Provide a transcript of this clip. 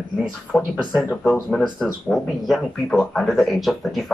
At least 40% of those ministers will be young people under the age of 35.